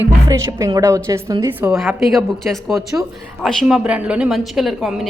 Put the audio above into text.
మీకు free shipping కూడా వచ్చేస్తుంది. సో హ్యాపీగా బుక్ చేసుకోవచ్చు. ఆషిమా బ్రాండ్లోనే మంచి కలర్ కాంబినేషన్.